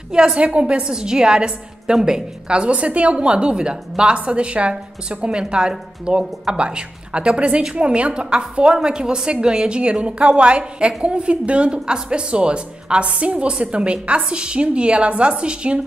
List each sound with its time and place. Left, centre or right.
0.1 s a woman's voice: centre